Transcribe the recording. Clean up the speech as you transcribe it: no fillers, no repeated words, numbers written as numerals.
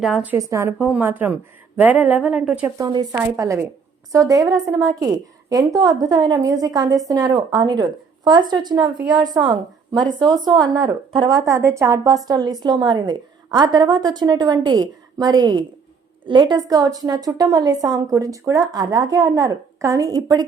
Dance చేసిన అనుభవం మాత్రం వేరే లెవెల్ అంటూ చెప్తోంది సాయి పల్లవి. సో దేవరా సినిమాకి ఎంతో అద్భుతమైన మ్యూజిక్ అందిస్తున్నారు అనిరుద్. ఫస్ట్ వచ్చిన విఆర్ సాంగ్ మరి సో సో అన్నారు, తర్వాత అదే చాట్ బాస్టర్ లిస్ట్లో మారింది. ఆ తర్వాత వచ్చినటువంటి మరి లేటెస్ట్గా వచ్చిన చుట్టమల్లే సాంగ్ గురించి కూడా అలాగే అన్నారు. కానీ ఇప్పటికి.